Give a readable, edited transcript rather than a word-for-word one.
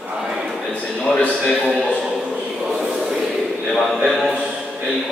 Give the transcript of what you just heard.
El Señor esté con vosotros. Levantemos el